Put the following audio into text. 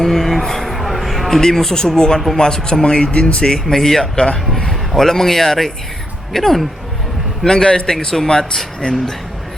Hindi mo susubukan pumasok sa mga agency, mahiya ka, wala mangyayari. Ganun. Lang guys, thank you so much and